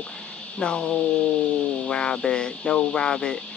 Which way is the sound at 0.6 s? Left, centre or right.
Left.